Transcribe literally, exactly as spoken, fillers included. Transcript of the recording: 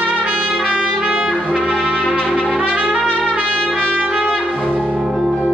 (no speech)